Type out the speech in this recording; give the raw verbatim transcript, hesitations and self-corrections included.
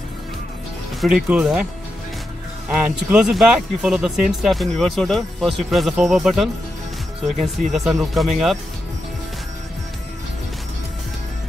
Pretty cool, eh? And to close it back, you follow the same step in reverse order. First you press the forward button, so you can see the sunroof coming up.